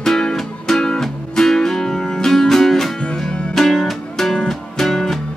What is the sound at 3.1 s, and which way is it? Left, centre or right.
Music, left.